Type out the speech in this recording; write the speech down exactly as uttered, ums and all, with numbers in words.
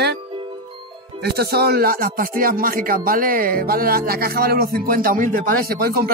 Estas son la, las pastillas mágicas, ¿vale? Vale la, la caja vale unos cincuenta humilde, ¿vale? Se pueden comprar.